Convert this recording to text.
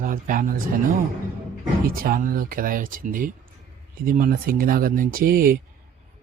Panels అను ఈ channel కిరాయి వచ్చింది. ఇది మన సింగ్నగర్ నుంచి.